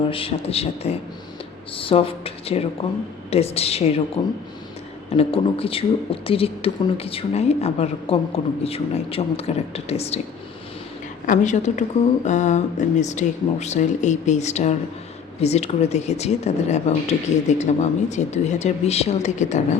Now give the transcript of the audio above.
সাথে সাথে সফট যেরকম, টেস্ট সেরকম, মানে কোনো কিছু অতিরিক্ত কোনো কিছু নাই, আবার কম কোনো কিছু নাই, চমৎকার একটা টেস্টে। আমি যতটুকু মিস্টেক মোরসেল এই পেজটার ভিজিট করে দেখেছি, তাদের অ্যাবাউটে গিয়ে দেখলাম আমি যে 2020 সাল থেকে তারা।